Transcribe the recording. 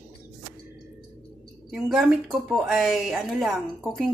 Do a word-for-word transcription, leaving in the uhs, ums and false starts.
Yung gamit ko po ay ano lang, cooking.